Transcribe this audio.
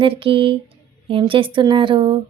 అందరికీ ఏం చేస్తున్నారు?